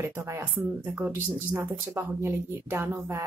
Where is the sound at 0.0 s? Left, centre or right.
Right.